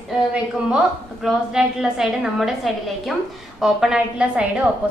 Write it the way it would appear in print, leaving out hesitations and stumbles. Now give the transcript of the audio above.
വെക്കുമ്പോൾ ക്ലോസ്ഡ് ആയിട്ടുള്ള സൈഡ് നമ്മുടെ സൈഡിലേക്കും ഓപ്പൺ ആയിട്ടുള്ള സൈഡ്.